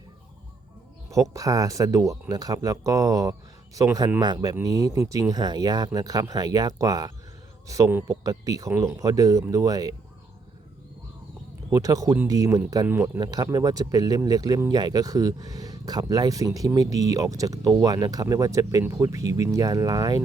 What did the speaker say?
พกพาสะดวกนะครับ แล้วก็ทรงหันหมากแบบนี้จริงๆหายากนะครับ หายากกว่า ทรงปกติของหลวงพ่อเดิมด้วย พุทธคุณดีเหมือนกันหมดนะครับ ไม่ว่าจะเป็นเล่มเล็กเล่มใหญ่ก็คือ ขับไล่สิ่งที่ไม่ดีออกจากตัวนะครับ ไม่ว่าจะเป็นพูดผีวิญญาณร้าย